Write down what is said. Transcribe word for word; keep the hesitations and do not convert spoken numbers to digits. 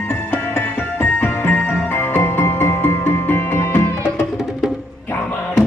Camarón.